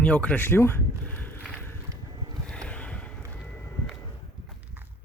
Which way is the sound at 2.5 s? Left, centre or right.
Centre.